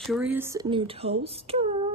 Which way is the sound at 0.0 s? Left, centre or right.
Centre.